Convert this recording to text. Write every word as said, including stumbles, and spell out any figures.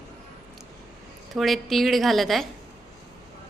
थोडे तीळ घालत आहे.